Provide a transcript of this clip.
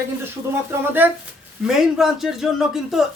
কিন্তু শুধুমাত্র আমাদের মেইন ব্রাঞ্চের জন্য কিন্তু।